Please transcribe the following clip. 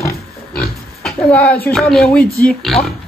现在去上面喂鸡啊。